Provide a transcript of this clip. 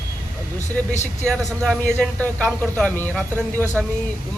दुसरे बेसिकचे आता समजा आम्ही एजंट काम करतो, आम्ही रात्रंदिवस आम्ही.